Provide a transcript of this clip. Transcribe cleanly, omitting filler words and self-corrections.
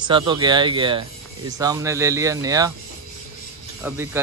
हिस्सा तो गया ही गया है, हिस्सा हमने ले लिया नया। अभी।